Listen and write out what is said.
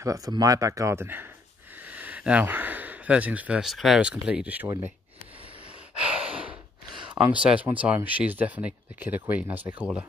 But from my back garden. Now, first things first, Claire has completely destroyed me. I'm going to say this one time, she's definitely the killer queen, as they call her.